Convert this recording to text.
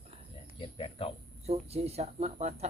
7 8 9 สุสีสะมะปะทะ